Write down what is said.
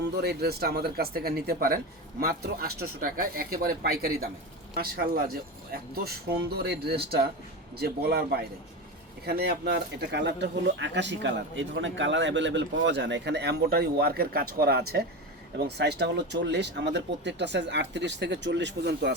সুন্দর এই ড্রেসটা আমাদের কাছ থেকে নিতে পারেন মাত্র 800 টাকায়, একেবারে পাইকারি দামে। মাশাআল্লাহ, যে এত সুন্দর এই ড্রেসটা যে বলার বাইরে। এখানে আপনার এটা কালারটা হলো আকাশি কালার, এই ধরনের কালার অ্যাভেলেবেল পাওয়া যায় না। এখানে এমব্রয়ডারি ওয়ার্কের কাজ করা আছে এবং সাইজটা হলো 40। আমাদের প্রত্যেকটা সাইজ 38 থেকে 40 পর্যন্ত আছে।